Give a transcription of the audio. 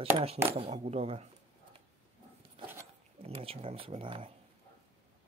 Zaciaśnić tą obudowę i naciągamy sobie dalej.